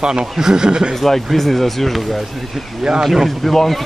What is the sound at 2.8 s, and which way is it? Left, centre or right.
Speech, right.